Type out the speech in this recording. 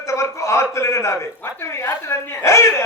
వరకు ఆస్తులనే నావే. మొత్తం ఈ యాత్రలన్నీ. ఏమిరా?